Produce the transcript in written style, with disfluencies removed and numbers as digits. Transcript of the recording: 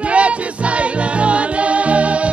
Greatest island.